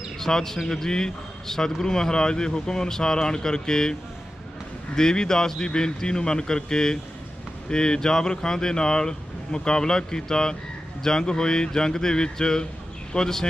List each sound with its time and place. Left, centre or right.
0.2 s speech: centre
4.9 s speech: centre